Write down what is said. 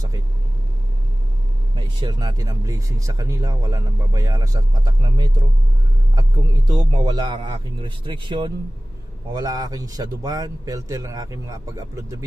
Sakit. Mai-share natin ang blessing sa kanila, wala nang babayaran sa patak ng metro. At kung ito mawala ang aking restriction, mawala aking shadow ban, filter ng aking mga pag-upload na.